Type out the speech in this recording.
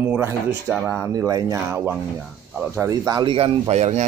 Murah itu secara nilainya uangnya. Kalau dari Itali kan bayarnya.